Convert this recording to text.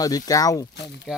Hơi bị cao.